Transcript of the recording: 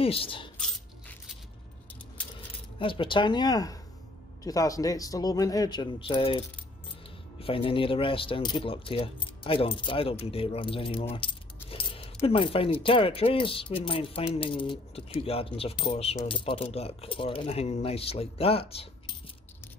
Least. That's Britannia, 2008's the low mintage, and you find any of the rest, then good luck to you. I don't do date runs anymore. Wouldn't mind finding territories, wouldn't mind finding the Kew Gardens, of course, or the Puddle Duck, or anything nice like that.